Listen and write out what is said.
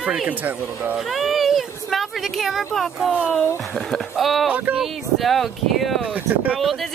Pretty content little dog. Hi! Smile for the camera, Paco. Oh, Paco. He's so cute. How old is